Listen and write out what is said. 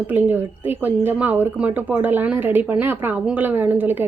புளிஞ்சு ஊற்றி கொஞ்சமாக அவருக்கு மட்டும் போடலான்னு ரெடி பண்ணேன். அப்புறம் அவங்களும் வேணும்னு சொல்லி.